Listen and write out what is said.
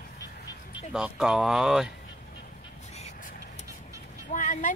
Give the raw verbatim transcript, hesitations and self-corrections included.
ដល់កអើយ។